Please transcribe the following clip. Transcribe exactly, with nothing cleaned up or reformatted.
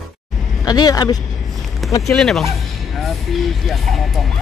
Tadi habis ngecilin ya, Bang? Habis ya, motong.